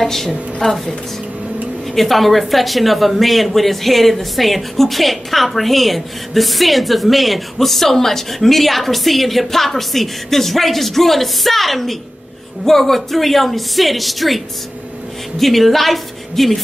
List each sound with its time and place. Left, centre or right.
0.0 s a woman's voice: centre
0.6 s a woman's voice: left
2.0 s speech: centre